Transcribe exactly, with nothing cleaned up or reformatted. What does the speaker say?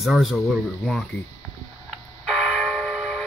Ours are a little bit wonky.